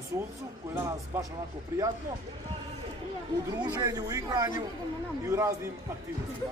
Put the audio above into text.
Suncu, koje je danas baš onako prijatno, u druženju, u igranju i u raznim aktivnostima.